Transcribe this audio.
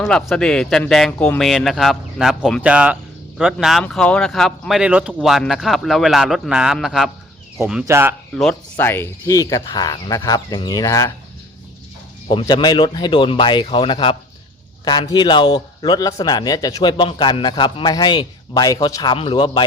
ำหรับเสน่ห์จันแดงโกเมนนะครับนะผมจะรดน้ำเขานะครับ ไม่ได้รดทุกวันนะครับ แล้วเวลารดน้ำนะครับ ผมจะรดใส่ที่กระถางนะครับ อย่างนี้นะฮะ ผมจะไม่รดให้โดนใบเขานะครับ การที่เราลดลักษณะนี้จะช่วยป้องกันนะครับ ไม่ให้ใบเขาช้ำหรือว่าใบ